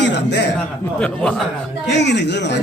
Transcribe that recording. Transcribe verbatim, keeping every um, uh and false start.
안 돼. 여기는 그건.